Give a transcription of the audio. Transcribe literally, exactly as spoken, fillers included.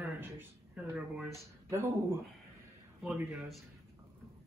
Alright, Cheers. Here we go, boys. No. Love you guys.